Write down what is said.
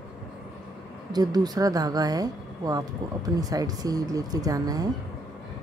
जो दूसरा धागा है वो आपको अपनी साइड से ही लेके जाना है।